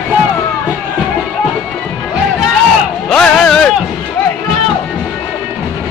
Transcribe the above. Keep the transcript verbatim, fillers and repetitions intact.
Hey, hey, hey.